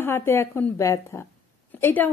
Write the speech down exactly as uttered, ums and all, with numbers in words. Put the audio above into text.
হাতে এখন ব্যথা। এটা।